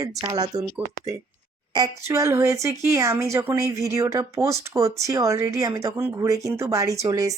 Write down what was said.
জ্বালাতন করতে। অ্যাকচুয়াল হয়েছে কি, আমি যখন এই ভিডিওটা পোস্ট করছি অলরেডি আমি তখন ঘুরে কিন্তু বাড়ি চলে এসেছি।